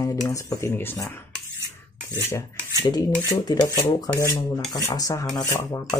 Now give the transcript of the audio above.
Hanya dengan seperti ini guys. Nah guys ya, jadi ini tuh tidak perlu kalian menggunakan asahan atau apa-apa.